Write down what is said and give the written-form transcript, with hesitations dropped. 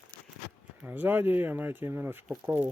Ззаді я навіть її не розпаковував.